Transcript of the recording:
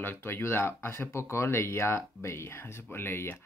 La autoayuda. Hace poco leía.